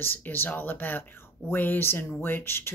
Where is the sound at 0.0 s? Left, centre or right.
Left.